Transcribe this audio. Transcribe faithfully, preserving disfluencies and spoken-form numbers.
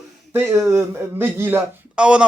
Ти, е, неділя, а вона.